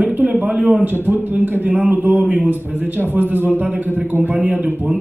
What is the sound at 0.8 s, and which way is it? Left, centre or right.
A man's voice, right.